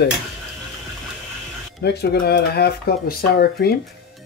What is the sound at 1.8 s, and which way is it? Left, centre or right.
Speech, left.